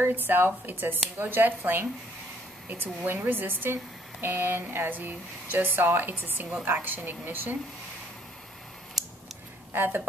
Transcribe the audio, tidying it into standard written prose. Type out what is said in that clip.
Itself, it's a single jet flame. It's wind resistant, and as you just saw, it's a single action ignition. At the